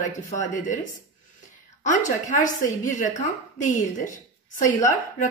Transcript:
Ifade ederiz. Ancak her sayı bir rakam değildir. Sayılar